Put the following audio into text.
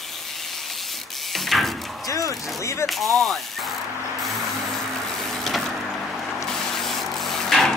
Dude, leave it on.